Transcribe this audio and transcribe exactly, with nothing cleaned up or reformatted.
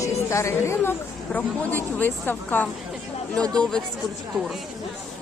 Старий ринок проходить виставка льодових скульптур.